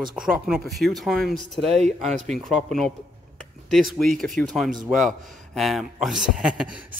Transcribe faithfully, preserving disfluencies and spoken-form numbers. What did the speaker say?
Was cropping up a few times today, and it's been cropping up this week a few times as well. Um, I've